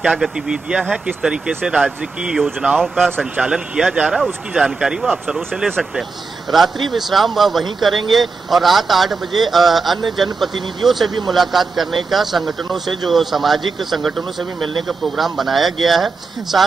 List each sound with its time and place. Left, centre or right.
0.1 s speech: centre
6.5 s speech: centre